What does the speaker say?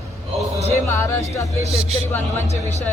जे महाराष्ट्रातले शेतकरी बांधवांचे विषय.